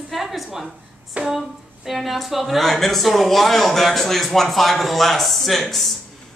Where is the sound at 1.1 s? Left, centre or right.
Right.